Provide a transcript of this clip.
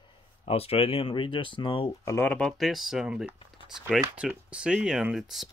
Australian readers know a lot about this, and it's great to see, and it's